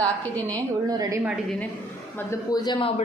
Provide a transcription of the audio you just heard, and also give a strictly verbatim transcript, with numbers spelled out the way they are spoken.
ಹಾಕಿದ್ದೀನಿ, ಇವಳನ್ನೂ ರೆಡಿ ಮಾಡಿದ್ದೀನಿ. ಮೊದಲು ಪೂಜೆ ಮಾಡ್ಬಿಟ್ಟು.